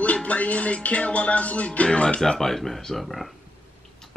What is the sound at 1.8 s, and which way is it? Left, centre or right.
Speech, left.